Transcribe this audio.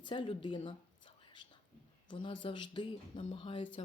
Ця людина залежна. Вона завжди намагається.